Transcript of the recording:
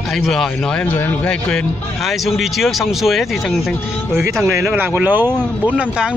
Anh vừa hỏi nói em rồi em cứ hay quên. Hai sung đi trước xong xuôi hết thì thằng cái thằng này nó làm còn lâu, 4-5 tháng.